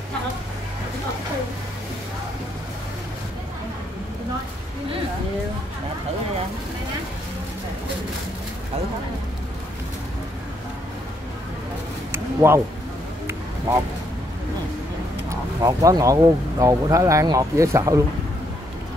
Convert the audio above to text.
Wow, ngọt. Ngọt quá ngọt luôn, đồ của Thái Lan ngọt dễ sợ luôn.